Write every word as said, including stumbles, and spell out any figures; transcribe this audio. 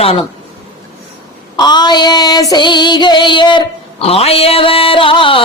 புராணம். ஆய செய்கையர் ஆயவரா.